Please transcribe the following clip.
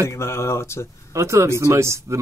Think that IATA. I thought that was the